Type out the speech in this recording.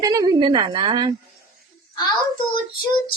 విన్ను నానా. అవును.